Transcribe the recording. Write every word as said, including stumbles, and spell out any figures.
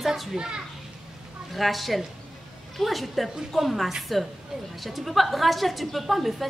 Ça tu es. Rachel, toi je t'ai pris comme ma soeur. Hey, Rachel, tu peux pas, Rachel, tu peux pas me faire.